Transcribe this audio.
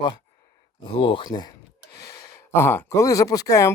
Глохне. Ага, коли запускаємо.